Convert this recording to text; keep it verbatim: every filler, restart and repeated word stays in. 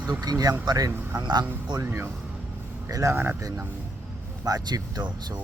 Looking young pa rin ang uncle nyo. Kailangan natin ng ma-achieve to. So,